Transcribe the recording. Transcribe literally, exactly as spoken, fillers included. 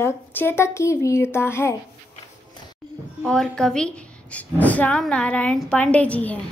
चेतक की वीरता है। और कवि श्याम नारायण पांडे जी हैं।